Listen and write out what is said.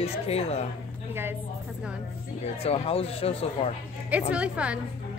It's Kayla. Hey guys, how's it going? Good. So how's the show so far? It's really fun.